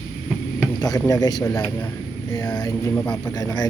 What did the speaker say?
Yung takip niya guys, wala na. Kaya hindi mapapagana. Kaya